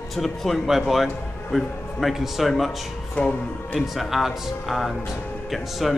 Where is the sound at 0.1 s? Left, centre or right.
Centre.